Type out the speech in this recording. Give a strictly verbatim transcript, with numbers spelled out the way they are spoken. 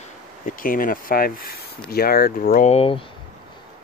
It came in a five yard roll.